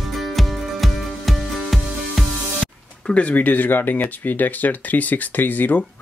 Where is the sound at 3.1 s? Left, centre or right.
Left.